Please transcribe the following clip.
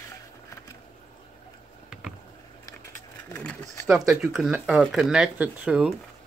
Stuff that you can connect it to.